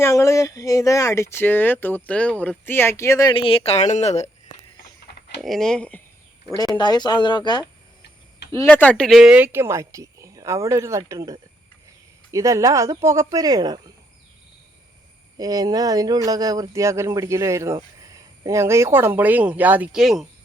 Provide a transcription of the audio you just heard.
ഞങ്ങൾ ഇത് അടിച്ച് തൂത്ത് വൃത്തിയാക്കിയതാണ് ഈ കാണുന്നത്. ഇനി ഇവിടെ ഉണ്ടായ സാധനമൊക്കെ എല്ലാ തട്ടിലേക്ക് മാറ്റി. അവിടെ ഒരു തട്ടുണ്ട്. ഇതല്ല, അത് പുകപ്പുരയാണ്. ഇന്ന് അതിന്റെ ഉള്ളൊക്കെ വൃത്തിയാക്കലും പിടിക്കലുമായിരുന്നു. ഞങ്ങൾ ഈ കുടമ്പുളിയും ജാതിക്കയും.